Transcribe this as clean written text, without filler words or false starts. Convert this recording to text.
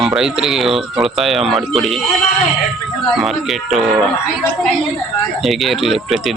ರೈತರಿಗೆ ಉಳಿತಾಯ ಮಾಡಿಕೊಡಿ. ಮಾರ್ಕೆಟು ಹೇಗೆ ಇರಲಿ ಪ್ರತಿ.